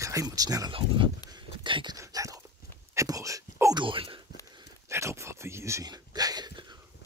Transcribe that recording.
Ga even wat sneller lopen. Kijk, let op. Het bos. Odoorn. Let op wat we hier zien. Kijk.